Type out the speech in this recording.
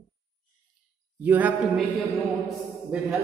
You have to make your notes with help.